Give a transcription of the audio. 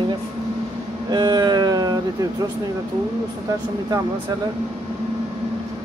Lite utrustning, datorer och sånt där som inte används heller.